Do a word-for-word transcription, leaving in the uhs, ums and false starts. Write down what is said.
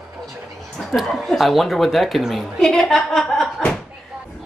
I wonder what that could mean. Yeah.